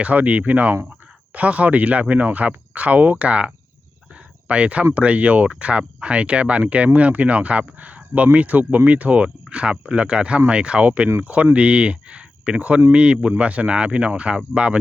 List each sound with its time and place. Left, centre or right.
0.0 s speech: right
4.1 s a sound: right
4.9 s speech: right